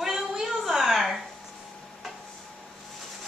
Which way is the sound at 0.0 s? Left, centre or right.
Centre.